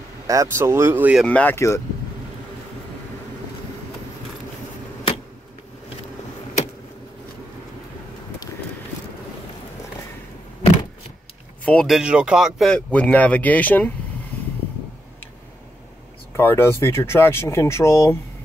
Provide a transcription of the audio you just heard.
Absolutely immaculate. Full digital cockpit with navigation. This car does feature traction control.